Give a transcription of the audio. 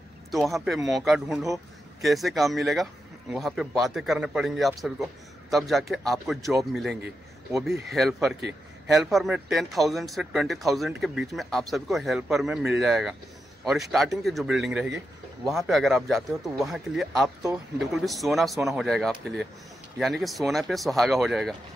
तो वहाँ पे मौका ढूंढो, कैसे काम मिलेगा, वहाँ पे बातें करने पड़ेंगी आप सभी को, तब जाके आपको जॉब मिलेंगी, वो भी हेल्पर की। हेल्पर में 10,000 से 20,000 के बीच में आप सभी को हेल्पर में मिल जाएगा। और स्टार्टिंग की जो बिल्डिंग रहेगी वहाँ पे अगर आप जाते हो तो वहाँ के लिए आप तो बिल्कुल भी सोना सोना हो जाएगा आपके लिए, यानी कि सोना पे सुहागा हो जाएगा।